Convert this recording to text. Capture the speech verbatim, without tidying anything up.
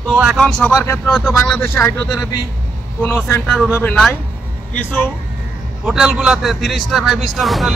তো এখন সবার ক্ষেত্রে হয়তো বাংলাদেশে হাইড্রোথেরাপি কোনো সেন্টার ওইভাবে নাই, কিছু হোটেলগুলোতে three star five star hotel.